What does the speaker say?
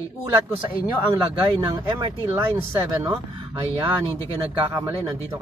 Iulat ko sa inyo ang lagay ng MRT Line 7, no? Ayan, hindi kayo nagkakamali. Nandito.